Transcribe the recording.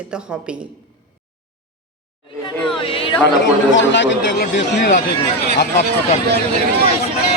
যেতে হবেই। কিন্তু এগুলো ড্রেস নিয়ে রাখে, এগুলো হাত পাত।